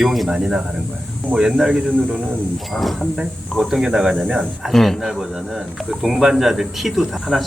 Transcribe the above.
비용이 많이 나가는 거예요. 뭐 옛날 기준으로는 한 300? 어떤 게 나가냐면 아주 옛날 버전은 그 동반자들 티도 다 하나씩.